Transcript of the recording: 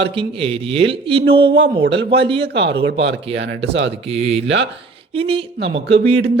Parking ഏരിയയിൽ Innova model വലിയ കാറുകൾ പാർക്ക് ചെയ്യാനായിട്ട് സാധിക്കുകയില്ല. ഇനി നമുക്ക് വീടിന്റെ